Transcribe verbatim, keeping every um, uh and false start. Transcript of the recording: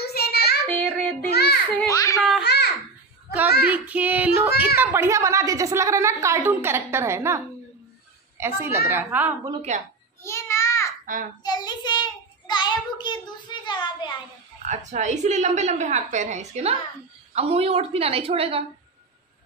तेरे दिल से ना कभी खेलो। इतना बढ़िया बना दिया, जैसे लग रहा है ना कार्टून कैरेक्टर है ना, ऐसे ही लग रहा है। हाँ बोलो क्या? ये ना हाँ। जल्दी से गायब होके दूसरी जगह पे आ जाता है। अच्छा, इसीलिए लंबे लंबे हाथ पैर हैं इसके ना। अब मुँह ही ओठ पीना नहीं छोड़ेगा।